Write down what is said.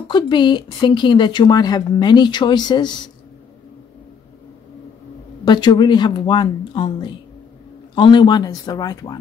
Could be thinking that you might have many choices, but you really have one only. Only one is the right one.